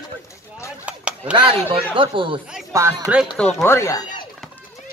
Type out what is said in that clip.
Wala, rebound ni Corpus. Pass break to Moria.